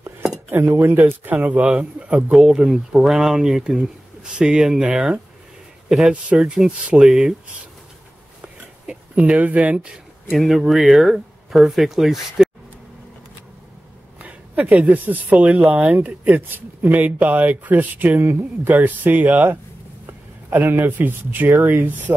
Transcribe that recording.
And the window's kind of a golden brown you can see in there. It has sergeant sleeves. No vent in the rear, perfectly still. Okay, this is fully lined. It's made by Christian Garcia. I don't know if he's Jerry's.